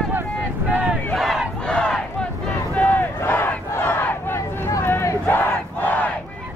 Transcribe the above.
What's his name? George Floyd! What's his name? George Floyd! What's his name? George Floyd!